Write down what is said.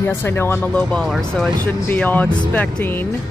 Yes, I know I'm a lowballer, so I shouldn't be all expecting.